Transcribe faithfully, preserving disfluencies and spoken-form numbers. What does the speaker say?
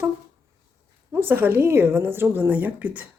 Ну, взагалі, вона зроблена як під.